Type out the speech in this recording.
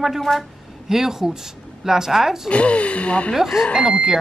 Maar, doe maar. Heel goed. Blaas uit. Doe hap lucht. En nog een keer.